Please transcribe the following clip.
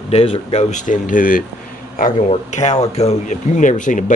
Desert Ghost into it. I can work calico. If you've never seen a